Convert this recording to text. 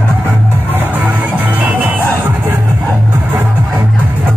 (no speech)